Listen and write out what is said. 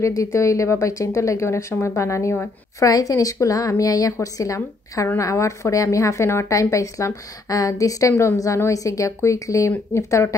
দিতে অইলে বা বাইচ্চাইন্তর লাগি অনেক সময় বানানি অয়। ফ্রাই জিনিসগুলা আমি আইয়া করছিলাম, কারণ আওয়ার পরে আমি half an hour time পাইছিলাম। This time রমজানও অইছে গিয়া কুইকলি ইফতারর।